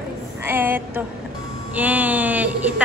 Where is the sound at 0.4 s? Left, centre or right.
Centre.